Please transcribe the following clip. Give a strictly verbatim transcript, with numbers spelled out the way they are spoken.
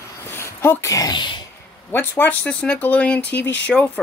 Okay, let's watch this Nickelodeon T V show for